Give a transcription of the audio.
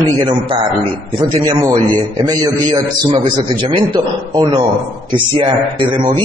Che non parli, di fronte a mia moglie, è meglio che io assuma questo atteggiamento o no? Che sia irremovibile?